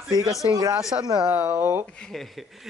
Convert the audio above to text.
Fica sem graça, não.